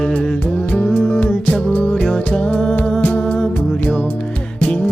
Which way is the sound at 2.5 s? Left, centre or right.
Centre.